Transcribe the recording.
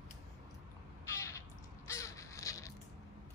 (no speech)